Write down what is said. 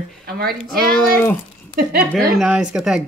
I'm already jealous. Oh, very nice. Got that.